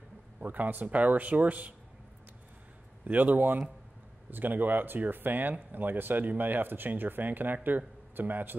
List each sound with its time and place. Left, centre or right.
0.4 s speech: right
3.1 s speech: right